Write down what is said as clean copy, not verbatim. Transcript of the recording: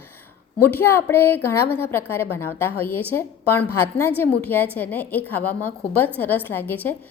મુઠિયા આપણે ઘણા બધા પ્રકારે બનાવતા હોઈએ છીએ, પણ ભાતના જે મુઠિયા છે ને એ ખાવામાં ખૂબ જ સરસ લાગે છે.